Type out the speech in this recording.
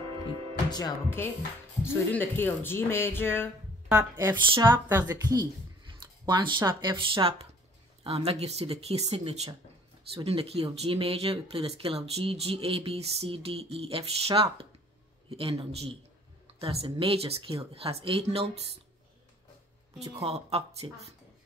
Good job, okay? So we're doing the key of G major, sharp, F sharp, that's the key. 1 sharp, F sharp, that gives you the key signature. So we're doing the key of G major, we play the scale of G, G, A, B, C, D, E, F sharp. You end on G. That's a major scale. It has 8 notes, which you call octave.